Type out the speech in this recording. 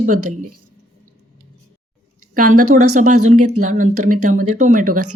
बदलली. कांदा थोडासा भाजून घेतला, नंतर मी त्यामध्ये टोमॅटो घातले.